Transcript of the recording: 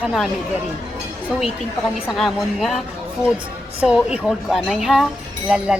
Kanami diri. So waiting pa kami sa amon nga foods. So i-hold ko anay ha. La la.